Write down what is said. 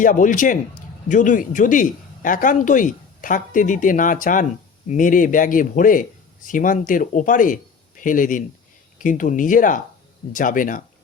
বলছেন, যদি একান্তই থাকতে দিতে না চান, মেরে ব্যাগে ভরে সীমান্তের ওপারে ফেলে দিন, কিন্তু নিজেরা যাবে না।